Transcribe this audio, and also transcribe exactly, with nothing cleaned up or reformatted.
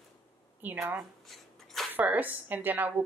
you know, first, and then I will